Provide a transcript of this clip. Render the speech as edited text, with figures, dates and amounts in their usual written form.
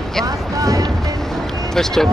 Yeah. Questo.